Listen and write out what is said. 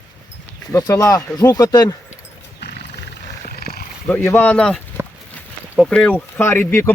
До села Жукотин, до Івана. Покрив харі дві.